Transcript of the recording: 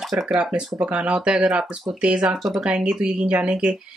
पर रखकर आपने इसको पकाना होता है। अगर आप इसको तेज़ आंच पर पकाएंगे तो यकीन जाने के।